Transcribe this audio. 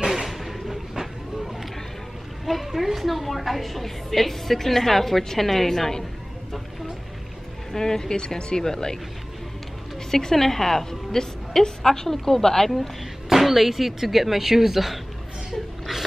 Like, there's no more actual six. It's 6.5 for $10.99. I don't know if you guys can see, but like 6.5. This is actually cool, but I'm too lazy to get my shoes on.